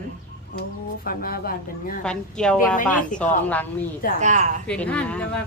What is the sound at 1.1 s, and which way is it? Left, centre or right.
Speech, left.